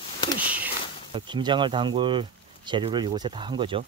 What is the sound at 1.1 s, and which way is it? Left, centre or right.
Speech, centre.